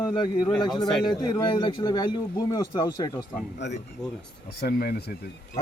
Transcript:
20 లక్షల వాల్యూ అయితే 25 లక్షల వాల్యూ భూమి వస్తుంది, హౌస్ సైట్ వస్తుంది. అది భూమి. అసైన్ మైనస్ అవుతుంది.